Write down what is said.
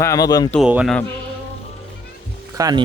พามาเบิ่งตู้กันนะครับ ข้านนี้